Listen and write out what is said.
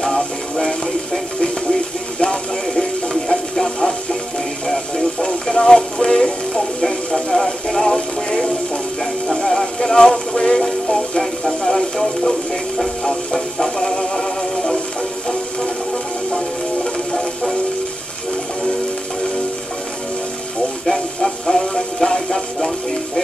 Derby ran, he sent him whizzing down the hill. He hadn't got up between a field, so get out the way, old Dan Tucker, get out the way, old Dan Tucker, get out the way, old Dan Tucker, you're too late to come to supper. Old Dan Tucker and I got drunk, he